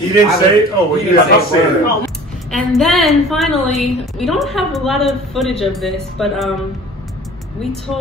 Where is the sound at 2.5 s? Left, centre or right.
Centre.